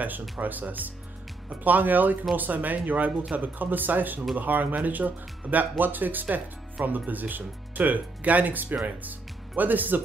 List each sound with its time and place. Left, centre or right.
0.0 s speech: right